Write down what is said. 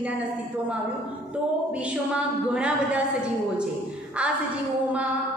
વિજ્ઞાન અસ્તિત્વમાં આવ્યું? તો વિશ્વમાં ઘણા બધા સજીવો છે. આ સજીવોમાં